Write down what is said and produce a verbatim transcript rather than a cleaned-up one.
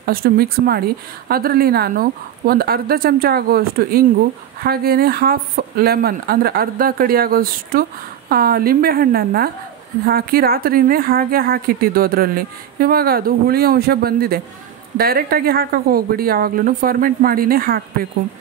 ಅಷ್ಟು ಮಿಕ್ಸ್ ಮಾಡಿ ಅದರಲ್ಲಿ ನಾನು ಒಂದು ಅರ್ಧ ಚಮಚ ಆಗುವಷ್ಟು ಇಂಗು, ಹಾಗೆಯೇ ಹಾಫ್ ಲೆಮನ್ ಅಂದರೆ ಅರ್ಧ ಕಡಿ ಆಗೋಷ್ಟು ಲಿಂಬೆಹಣ್ಣನ್ನು ಹಾಕಿ ರಾತ್ರಿಯೇ ಹಾಗೆ ಹಾಕಿಟ್ಟಿದ್ದು ಅದರಲ್ಲಿ. ಇವಾಗ ಅದು ಹುಳಿ ಅಂಶ ಬಂದಿದೆ. ಡೈರೆಕ್ಟಾಗಿ ಹಾಕೋಕೆ ಹೋಗ್ಬಿಡಿ, ಯಾವಾಗಲೂ ಫರ್ಮೆಂಟ್ ಮಾಡಿನೇ ಹಾಕಬೇಕು.